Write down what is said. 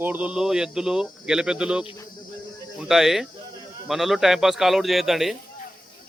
కోడుదుళ్ళు, ఎద్దులు, గెలపెద్దులు ఉంటాయి. మనోళ్ళు టైంపాస్ కాల్ కూడా చేయొద్దండి.